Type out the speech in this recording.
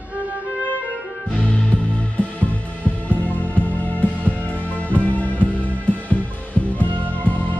(no speech)